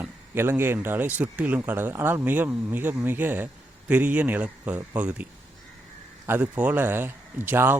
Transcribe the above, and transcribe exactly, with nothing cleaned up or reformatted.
இலங்கை என்றாலே சுற்றிலும் கடல், ஆனால் மிக மிக மிக பெரிய நிலப்ப பகுதி. அதுபோல் ஜாவா.